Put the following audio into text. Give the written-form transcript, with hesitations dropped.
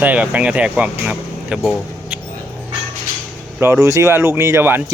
ใส่แบบกันกระแทกความนะครับเทอร์โบ รอดูซิว่าลูกนี้จะหวาน